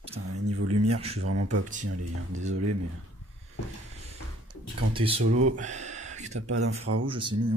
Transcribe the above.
Putain, niveau lumière, je suis vraiment pas petit, hein, les gars. Désolé, mais quand t'es solo, que t'as pas d'infrarouge, c'est mignon.